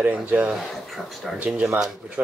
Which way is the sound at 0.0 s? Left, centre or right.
Right.